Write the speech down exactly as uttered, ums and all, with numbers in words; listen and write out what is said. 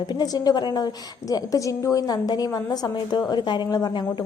പിന്നെ ജിൻഡോ പറയണ, ഇപ്പോൾ ജിന്റോയും നന്ദനയും വന്ന സമയത്ത് ഒരു കാര്യങ്ങൾ പറഞ്ഞ് അങ്ങോട്ടും.